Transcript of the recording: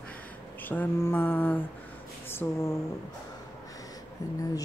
J'aime so eine.